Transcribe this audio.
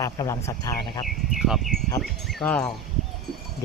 ตามกำลังศรัทธานะครับ ครับ ครับ ก็